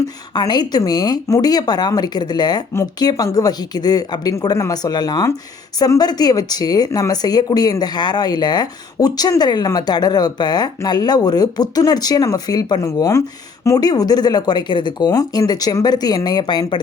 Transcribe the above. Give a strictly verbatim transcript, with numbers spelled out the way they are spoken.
அனைத்துமே முடியை பராமரிக்கிறதுல முக்கிய பங்கு வகிக்குது அப்படின்னு கூட நம்ம சொல்லலாம். செம்பருத்தியை வச்சு நம்ம செய்யக்கூடிய இந்த ஹேர் ஆயிலை உச்சந்தலையில் நம்ம தடறப்ப நல்ல ஒரு புத்துணர்ச்சியை நம்ம ஃபீல் பண்ணுவோம். முடி உதிர்தலை குறைக்கிறதுக்கும் இந்த செம்பருத்தி எண்ணெயை பயன்படுத்த.